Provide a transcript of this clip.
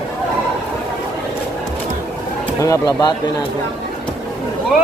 Anggap labat yun na.